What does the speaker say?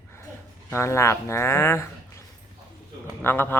นอนหลับนะ น้องกะเพรา